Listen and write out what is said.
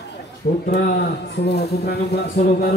Putra Solo, Putra Ngemplak Solo Baru.